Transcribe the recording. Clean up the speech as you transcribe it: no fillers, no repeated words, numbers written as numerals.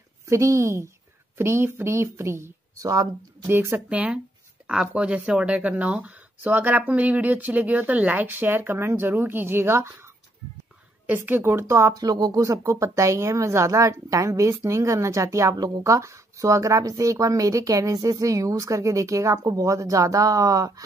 Free free free free. So आप देख सकते हैं, आपको जैसे ऑर्डर करना हो। सो अगर आपको मेरी वीडियो अच्छी लगी हो तो like share comment ज़रूर कीजिएगा। इसके गुण तो आप लोगों को सबको पता ही है, मैं ज़्यादा टाइम वेस्ट नहीं करना चाहती आप लोगों का। सो अगर आप इसे एक बार मेरे कहने से इसे यूज़ करके देखिएगा, आपको बहुत ज़्यादा।